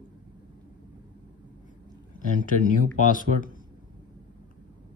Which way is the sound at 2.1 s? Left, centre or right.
Left.